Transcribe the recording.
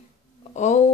Og.